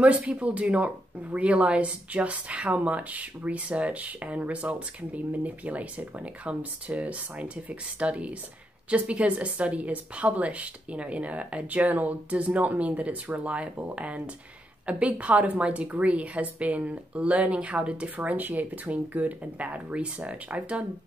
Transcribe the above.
Most people do not realize just how much research and results can be manipulated when it comes to scientific studies. Just because a study is published, in a journal does not mean that it's reliable. And a big part of my degree has been learning how to differentiate between good and bad research. I've done